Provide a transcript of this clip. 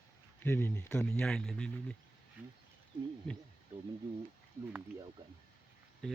นี่ นี่ นี่ ต้นนี้ใหญ่เลย นี่ นี่ นี่ นี่ โตมันอยู่รุ่นเดียวกัน